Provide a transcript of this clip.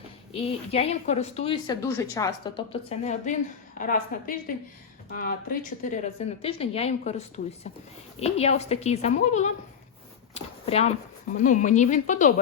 І я їм користуюся дуже часто. Тобто це не один раз на тиждень, а 3-4 рази на тиждень я їм користуюся. І я ось такий замовила. Прям, ну, мені він подобається.